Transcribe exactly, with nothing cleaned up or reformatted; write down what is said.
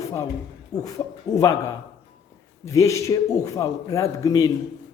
Uchwał, uchwa, uwaga, dwieście uchwał rad gmin.